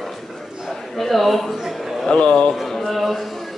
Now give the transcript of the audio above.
Hello. Hello. Hello.